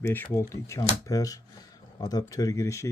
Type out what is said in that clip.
5 volt 2 amper adaptör girişi.